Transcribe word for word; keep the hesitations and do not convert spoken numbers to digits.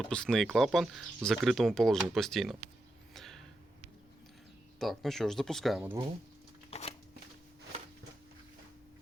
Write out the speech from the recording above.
Випускний клапан в закритому положенні постійно. Так, ну що ж, запускаємо двигун.